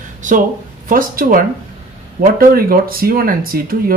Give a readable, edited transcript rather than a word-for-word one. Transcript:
So first one, whatever you got C1 and C2, you